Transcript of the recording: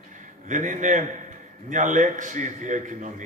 Δεν είναι μια λέξη η Θεία Κοινωνία.